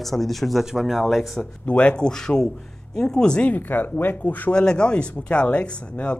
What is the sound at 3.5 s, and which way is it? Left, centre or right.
Speech, left.